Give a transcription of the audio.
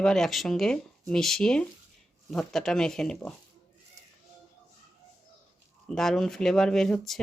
এবার একসঙ্গে মিশিয়ে ভর্তাটা মেখে নেব। দারুণ ফ্লেভার বের হচ্ছে।